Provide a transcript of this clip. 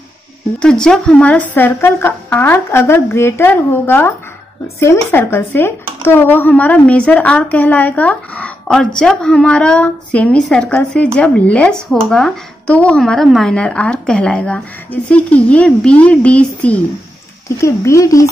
तो जब हमारा सर्कल का आर्क अगर ग्रेटर होगा सेमी सर्कल से तो वह हमारा मेजर आर्क कहलाएगा, और जब हमारा सेमी सर्कल से जब लेस होगा तो वो हमारा माइनर आर्क कहलाएगा। जैसे कि ये BDC, ठीक है, BDC।